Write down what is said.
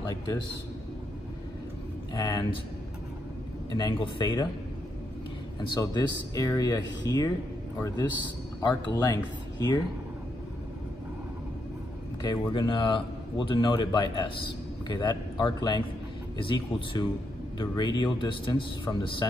Like this, and an angle theta. And so this area here, or this arc length here, okay, we'll denote it by S. Okay, that arc length is equal to the radial distance from the center.